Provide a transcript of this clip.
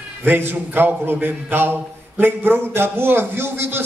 Fez um cálculo mental, lembrou da boa viúva e do